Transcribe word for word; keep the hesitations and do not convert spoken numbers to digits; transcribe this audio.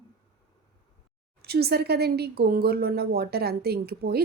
చూసారు కదండి, గోంగూరలో ఉన్న వాటర్ అంతా ఇంకిపోయి.